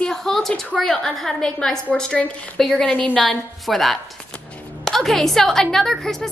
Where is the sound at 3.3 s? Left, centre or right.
Centre.